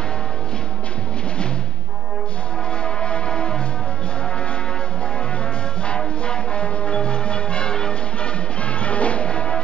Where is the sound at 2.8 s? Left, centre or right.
Left.